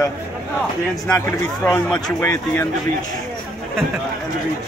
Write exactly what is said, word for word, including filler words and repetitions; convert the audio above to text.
Dan's not going to be throwing much away at the end of each uh, end of each.